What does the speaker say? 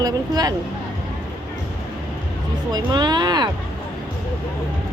เลยเพื่อนๆสีสวยมาก